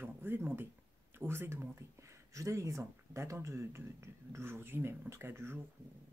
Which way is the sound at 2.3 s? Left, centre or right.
Right.